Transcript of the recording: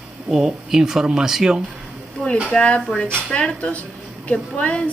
O información publicada por expertos que pueden.